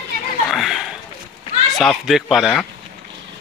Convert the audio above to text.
साफ देख पा रहे हैं आप।